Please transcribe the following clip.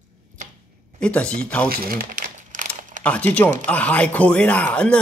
欸，但是头前啊，这种啊海葵啦，